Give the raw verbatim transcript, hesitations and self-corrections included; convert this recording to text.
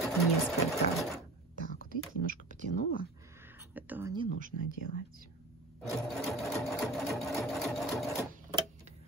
Несколько. Так, вот видите, немножко потянула. Этого не нужно делать.